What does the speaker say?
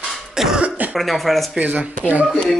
Ora andiamo a fare la spesa. Comunque.